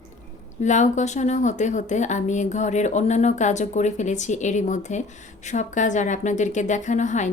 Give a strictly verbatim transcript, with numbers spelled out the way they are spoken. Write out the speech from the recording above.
লাউ কষানো হতে হতে আমি ঘরের অন্যান্য কাজও করে ফেলেছি এরই মধ্যে। সব কাজ আর আপনাদেরকে দেখানো হয়নি।